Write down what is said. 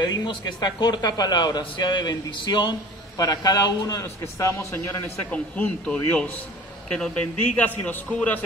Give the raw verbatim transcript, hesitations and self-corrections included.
Pedimos que esta corta palabra sea de bendición para cada uno de los que estamos, Señor, en este conjunto, Dios. Que nos bendigas y nos cubras.